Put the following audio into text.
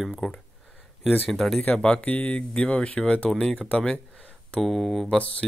Code, ये scene था, ठीक है। बाकी गिव अवे शिव तो नहीं करता मैं, तो बस।